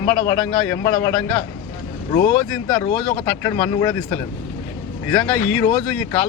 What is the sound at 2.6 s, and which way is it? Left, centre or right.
A man's voice, centre.